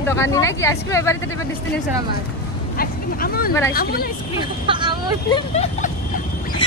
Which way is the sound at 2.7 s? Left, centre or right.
Left.